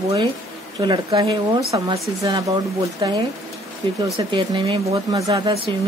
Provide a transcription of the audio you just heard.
Boy, जो लड़का है, वो summer season about बोलता है क्योंकि उसे तैरने में बहुत मजा आता है, स्विमिंग।